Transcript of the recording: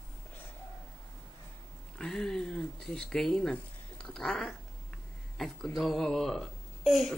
A, tu ești găină? Ai făcut două.